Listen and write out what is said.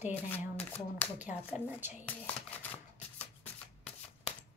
दे रहे हैं उनको क्या करना चाहिए।